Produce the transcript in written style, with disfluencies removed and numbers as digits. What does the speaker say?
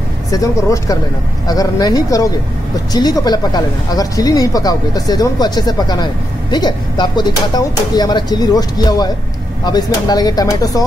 Schezwan को roast कर लेना। अगर नहीं करोगे तो चिली को पहले पका लेना, अगर चिली नहीं पकाओगे तो शेजवान को अच्छे से पकाना है, ठीक है। तो आपको दिखाता हूँ, क्योंकि हमारा चिली रोस्ट किया हुआ है। अब इसमें हम डालेंगे टमाटो सॉस।